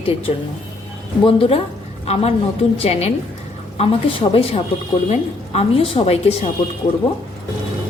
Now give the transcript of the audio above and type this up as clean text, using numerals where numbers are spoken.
জন্য। বন্ধুরা, আমার নতুন চ্যানেল, আমাকে সবাই সাপোর্ট করবেন, আমিও সবাইকে সাপোর্ট করব।